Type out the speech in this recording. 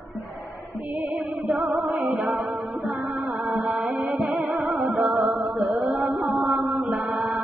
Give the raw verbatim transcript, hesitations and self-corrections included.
Kim đối đồng thái theo đồn tượng hoang là.